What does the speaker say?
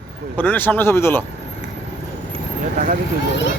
হরিণের সামনে ছবি তোলো। টাকা দিতে।